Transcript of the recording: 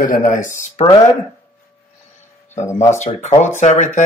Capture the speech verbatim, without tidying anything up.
Give it a nice spread so the mustard coats everything.